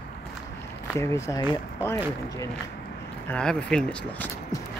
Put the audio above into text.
There is a fire engine, and I have a feeling it's lost.